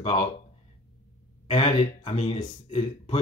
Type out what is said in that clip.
About added, I mean, it put.